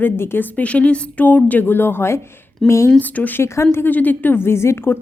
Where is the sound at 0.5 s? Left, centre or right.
Left.